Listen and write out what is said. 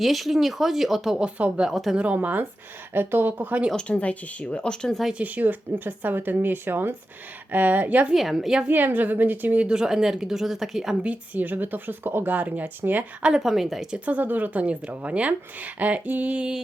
Jeśli nie chodzi o tą osobę, o ten romans, to kochani, oszczędzajcie siły. Oszczędzajcie siły przez cały ten miesiąc. Ja wiem, że Wy będziecie mieli dużo energii, dużo takiej ambicji, żeby to wszystko ogarniać, nie? Ale pamiętajcie, co za dużo, to niezdrowo, nie? I